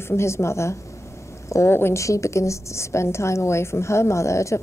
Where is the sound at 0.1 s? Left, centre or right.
Left.